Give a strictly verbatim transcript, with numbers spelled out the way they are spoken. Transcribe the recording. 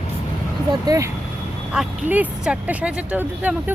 যাতে অ্যাটলিস্ট চারটে সাড়ে চারটে অবধি আমাকে।